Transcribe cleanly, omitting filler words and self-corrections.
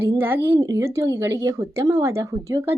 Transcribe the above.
ಇದರಿಂದಾಗಿ ನಿರುದ್ಯೋಗಿಗಳಿಗೆ ಉತ್ತಮವಾದ ಉದ್ಯೋಗ.